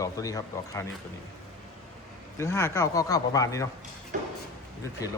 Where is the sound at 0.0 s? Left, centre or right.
Centre.